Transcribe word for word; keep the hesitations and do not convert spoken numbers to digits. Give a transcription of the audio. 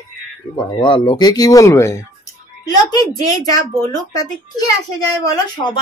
এ বাবা, লোকে কি বলবে? লোকে যে যা বলুক তাতে কি আসে যায় বলো? সবাই।